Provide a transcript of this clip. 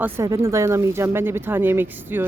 Asel, ben de dayanamayacağım. Ben de bir tane yemek istiyorum.